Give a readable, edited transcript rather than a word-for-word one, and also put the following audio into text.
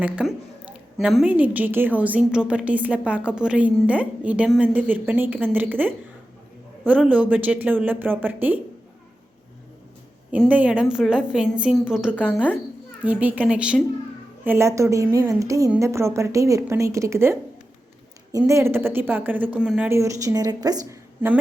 வணக்கம். நம்ம இன்னைக்கு ஜிகே ஹவுசிங் ப்ராப்பர்ட்டிஸில் பார்க்க போகிற இந்த இடம் வந்து விற்பனைக்கு வந்திருக்குது. ஒரு லோ பட்ஜெட்டில் உள்ள ப்ராப்பர்ட்டி. இந்த இடம் ஃபுல்லாக ஃபென்சிங் போட்டிருக்காங்க. இபி கனெக்ஷன் எல்லாத்தோடையுமே வந்துட்டு இந்த ப்ராப்பர்ட்டி விற்பனைக்கு இருக்குது. இந்த இடத்த பற்றி பார்க்குறதுக்கு முன்னாடி ஒரு சின்ன ரெக்வஸ்ட். நம்ம